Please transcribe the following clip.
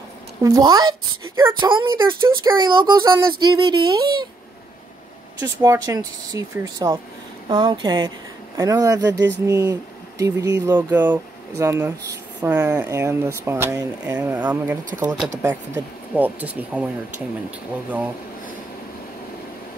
What? You're telling me there's two scary logos on this DVD? Just watch and see for yourself. Okay, I know that the Disney DVD logo is on the front and the spine, and I'm going to take a look at the back for the Walt Disney Home Entertainment logo.